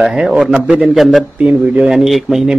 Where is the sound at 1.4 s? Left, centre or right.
Centre.